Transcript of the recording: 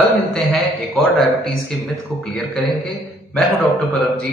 कल मिलते हैं एक और डायबिटीज के मिथ को क्लियर करेंगे। मैं हूं डॉक्टर परमजीत।